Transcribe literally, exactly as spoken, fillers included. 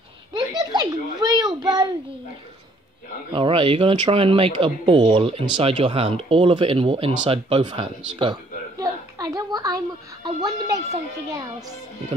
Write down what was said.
This looks like real bogey. All right, you're gonna try and make a ball inside your hand, all of it in inside both hands. Go. Look, I don't want. I'm. I want to make something else. You're gonna